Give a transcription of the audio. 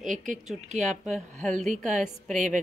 एक एक चुटकी आप हल्दी का स्प्रे।